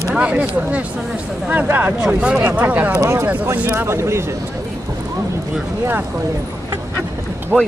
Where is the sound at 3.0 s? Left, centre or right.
Right.